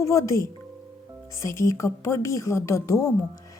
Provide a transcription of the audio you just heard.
Води. Софійка побігла додому.